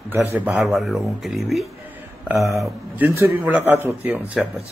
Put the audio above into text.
घर से बाहर वाले लोगों के लिए भी, जिनसे भी मुलाकात होती है उनसे आप बचें।